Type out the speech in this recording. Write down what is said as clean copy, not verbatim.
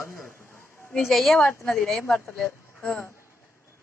నీ చెయ్యే పడుతున్నది, ఈడ ఏం పడతలేదు.